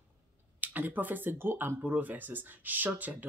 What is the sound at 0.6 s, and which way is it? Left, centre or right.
Speech, right.